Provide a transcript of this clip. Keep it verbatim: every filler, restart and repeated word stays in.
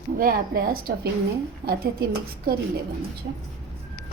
હવે આપણે આ સ્ટફિંગને હાથેથી મિક્સ કરી લેવાનું છે.